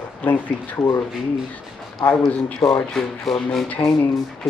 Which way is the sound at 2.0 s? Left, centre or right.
Left.